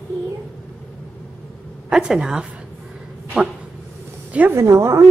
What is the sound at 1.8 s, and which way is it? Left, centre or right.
Speech, centre.